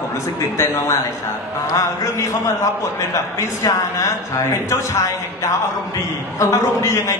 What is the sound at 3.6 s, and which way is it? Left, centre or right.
Speech, left.